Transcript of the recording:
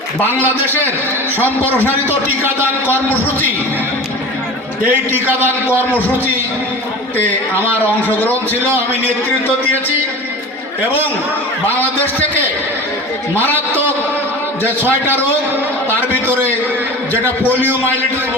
বাংলাদেশের সম্প্রসারিত টিকাদান কর্মসূচি, এই টিকাদান কর্মসূচিতে আমার অংশগ্রহণ ছিল, আমি নেতৃত্ব দিয়েছি এবং বাংলাদেশ থেকে মারাত্মক যে 6টা রোগ, তার ভিতরে যেটা পোলিওমাইলাইটিস।